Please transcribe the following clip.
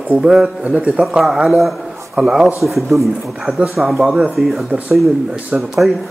العقوبات التي تقع على العاصي في الدنيا، وتحدثنا عن بعضها في الدرسين السابقين.